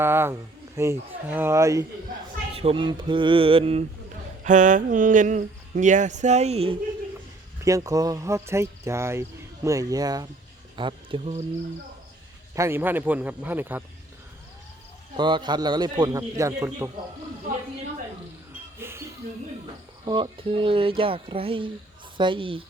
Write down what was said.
างให้ชายชมเพลิน หาเงินอย่าใช้ เพียงขอใช้จ่ายเมื่อยามอับจน ทางนี้บ่ทันได้พ่นครับ บ่ทันได้ขัด เพราะว่าขัดแล้วก็เลยพ่นครับ ย้านฝนตก เพราะเธอยากไร้ใส่